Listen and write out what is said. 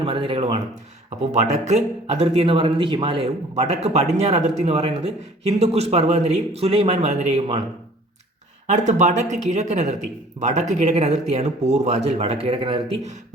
മലനിരകളുമാണ്. അപ്പോൾ വടക്ക് അതിർത്തി എന്ന് പറയുന്നത് ഹിമാലയവും വടക്ക് പടിഞ്ഞാറ് അതിർത്തി എന്ന് പറയുന്നത് ഹിന്ദുക്കുഷ് പർവ്വതനിരയും സുലൈമാൻ മലനിരയുമാണ്. അടുത്ത വടക്ക് കിഴക്കൻ അതിർത്തി. വടക്ക് കിഴക്കൻ അതിർത്തിയാണ് പൂർവാചൽ. വടക്ക് കിഴക്കൻ അതിർത്തി.